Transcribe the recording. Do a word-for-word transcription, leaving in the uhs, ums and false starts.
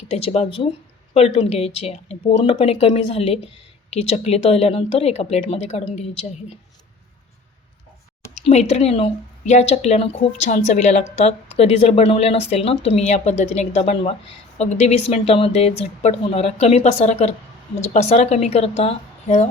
की त्याची बाजू पलटून घ्यायची आणि पूर्णपणे कमी झाले की चकली तळल्यानंतर एका प्लेटमध्ये काढून घ्यायची आहे. मैत्रिणींनो, या चकल्यांना खूप छान चवीला लागतात. कधी जर बनवल्या नसतील ना तुम्ही, या पद्धतीने एकदा बनवा. अगदी वीस मिनटामध्ये झटपट होणारा, कमी पसारा कर म्हणजे पसारा कमी करता ह्या.